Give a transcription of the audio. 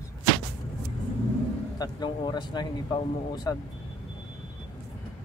3 oras na hindi pa umuusad.